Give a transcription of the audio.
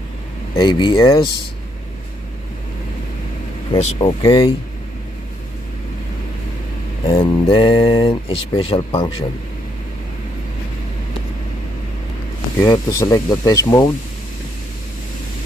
ABS. Press OK. And then a special function. You have to select the test mode.